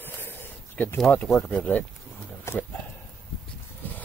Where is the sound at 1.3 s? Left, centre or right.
Centre.